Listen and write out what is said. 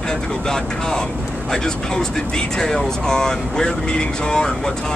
Pentacle.com. I just posted details on where the meetings are and what time.